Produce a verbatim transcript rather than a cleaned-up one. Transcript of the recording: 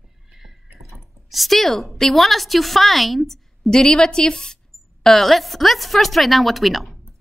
Still, they want us to find derivative. Uh, let's, let's first write down what we know.